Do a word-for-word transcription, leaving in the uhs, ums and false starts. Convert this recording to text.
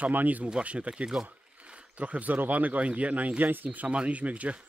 Szamanizmu właśnie takiego trochę wzorowanego na indiańskim szamanizmie, gdzie